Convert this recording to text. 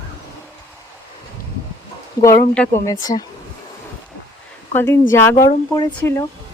গরমটা কমেছে। কদিন যা গরম পড়েছিল।